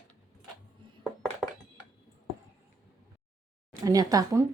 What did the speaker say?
आणि आता आपण.